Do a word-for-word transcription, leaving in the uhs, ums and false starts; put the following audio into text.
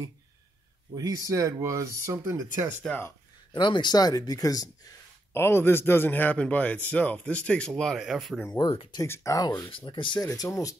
What he said was something to test out. And I'm excited because all of this doesn't happen by itself. This takes a lot of effort and work. It takes hours. Like I said, it's almost